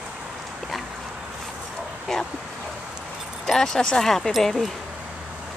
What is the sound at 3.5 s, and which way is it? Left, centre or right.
Speech, centre.